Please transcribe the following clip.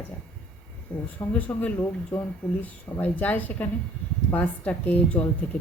যায়। তো সঙ্গে সঙ্গে লোকজন, পুলিশ সবাই যায় সেখানে, বাসটাকে জল থেকে।